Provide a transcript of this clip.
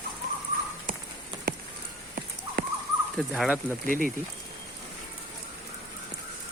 तर झाडात लपलेली ती.